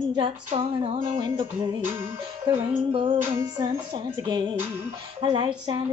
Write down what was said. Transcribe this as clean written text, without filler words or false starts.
Raindrops falling on a window pane, the rainbow when the sun shines again, a light shining.